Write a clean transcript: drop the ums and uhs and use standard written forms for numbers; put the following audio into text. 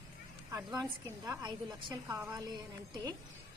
Advance కింద 5 లక్షలు కావాలి అని అంటే.